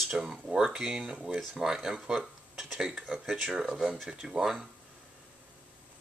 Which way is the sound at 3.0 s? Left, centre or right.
Centre.